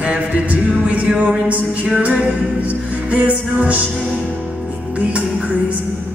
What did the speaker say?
Have to do with your insecurities. There's no shame in being crazy.